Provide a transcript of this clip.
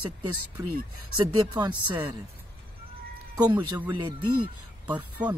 Cet esprit, ce défenseur. Comme je vous l'ai dit, parfois.